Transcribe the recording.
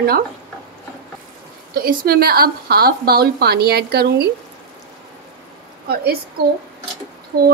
ना। तो इसमें मैं अब हाफ बाउल पानी ऐड करूँगी और इसको थोड़ा।